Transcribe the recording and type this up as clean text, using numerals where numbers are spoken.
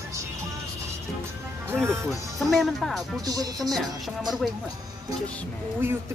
Ui ka phone. Same mynta, phone tu wei same, shong amar wei mo. Just man. Ui,